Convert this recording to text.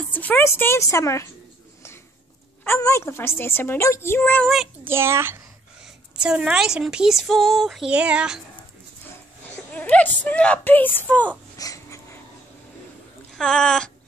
It's the first day of summer. I like the first day of summer. Don't you, Rowlet? Yeah. It's so nice and peaceful. Yeah. It's not peaceful.